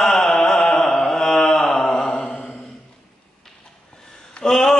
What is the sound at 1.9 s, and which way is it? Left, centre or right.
Mantra, centre.